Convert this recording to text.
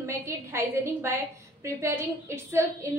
Make it hygienic by preparing itself in.